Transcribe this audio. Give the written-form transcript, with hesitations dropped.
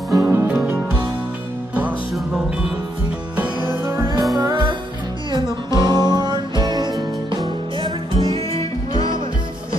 Wash your lonely feet in the river in the morning. Everything promises.